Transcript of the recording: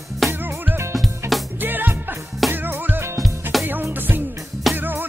Get on up. Get up. Get on up. Stay on the scene. Get on.